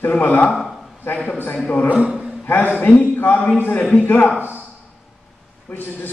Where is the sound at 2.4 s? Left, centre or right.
Left.